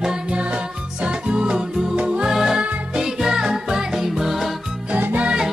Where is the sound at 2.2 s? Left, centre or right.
Centre.